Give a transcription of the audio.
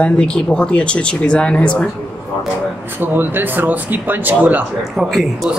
देखिए बहुत ही अच्छी अच्छी डिज़ाइन है इसमें। इसको बोलते हैं स्वारोवस्की पंच गोला। ओके।